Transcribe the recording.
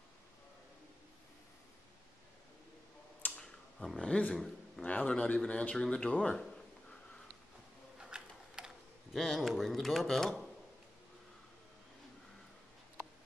Amazing. Now they're not even answering the door. Again, we'll ring the doorbell.